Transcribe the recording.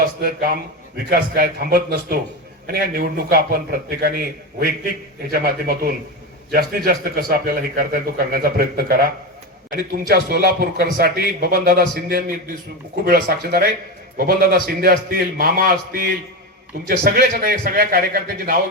असतं काम, विकास काय थांबत नसतो. आणि ह्या निवडणुका आपण प्रत्येकाने वैयक्तिक याच्या माध्यमातून जास्तीत जास्त कसं आपल्याला हे करता येईल तो करण्याचा प्रयत्न करा. आणि तुमच्या सोलापूरकरसाठी बबनदादा शिंदे, मी खूप वेळा साक्षीदार आहे, बबनदादा शिंदे असतील, मामा असतील, तुमचे सगळ्या कार्यकर्त्यांची नावं.